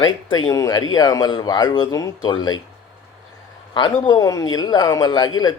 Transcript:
அனைத்தையும் அறியாமல் வாழ்வதும் தொல்லை. அனுபவம் இல்லாமல் அகில.